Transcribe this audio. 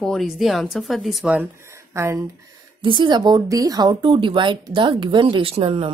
4 is the answer for this one. And this is about the how to divide the given rational number.